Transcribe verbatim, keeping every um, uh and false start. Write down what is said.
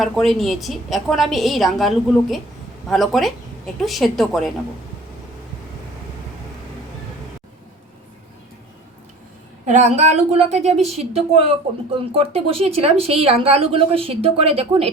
করে নিয়েছি। এখন আমি এই রাঙ্গা আলুগুলোকে ভালো করে একটু সেদ্ধ করে নেব। রাঙ্গা আলুগুলোকে যে আমি সিদ্ধ করতে বসিয়েছিলাম, সেই রাঙ্গা আলুগুলোকে সিদ্ধ করে দেখুন।